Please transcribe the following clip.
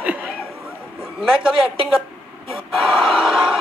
मैं कभी एक्टिंग कर।